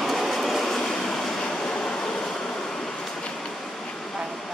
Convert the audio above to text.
(no speech)